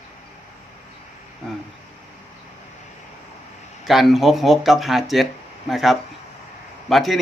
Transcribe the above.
กัน 66 กับ 57 นะครับ บัดที่